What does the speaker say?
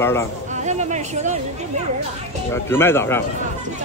班了？啊，要慢慢说到人就没人了。只卖早上。